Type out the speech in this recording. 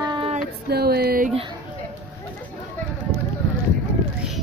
It's snowing.